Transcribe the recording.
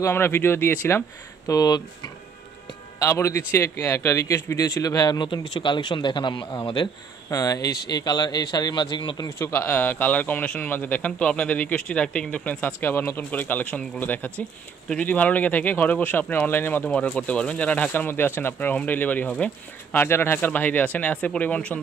আমরা ভিডিও দিয়েছিলাম, তো আবারও দিচ্ছি। একটা রিকোয়েস্ট ভিডিও ছিল, ভাইয়া নতুন কিছু কালেকশন দেখান আমাদের, এই কালার এই শাড়ির মাঝে নতুন কিছু কালার কম্বিনেশনের মাঝে দেখান। তো আপনাদের রিকোয়েস্টটি রাখতে কিন্তু ফ্রেন্ডস আজকে আবার নতুন করে কালেকশনগুলো দেখাচ্ছি। তো যদি ভালো লেগে থাকে ঘরে বসে আপনি অনলাইনের মাধ্যমে অর্ডার করতে পারবেন। যারা ঢাকার মধ্যে আছেন আপনার হোম ডেলিভারি হবে, আর যারা ঢাকার বাইরে আছেন এসে পরিবহন।